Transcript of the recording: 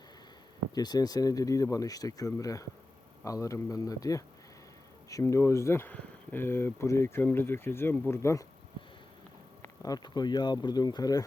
Geçen sene dediydi bana işte kömüre alırım ben de diye. Şimdi o yüzden buraya kömüre dökeceğim buradan. Artık o yağ buradan yukarı.